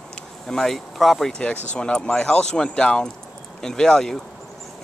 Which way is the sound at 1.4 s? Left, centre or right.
Left.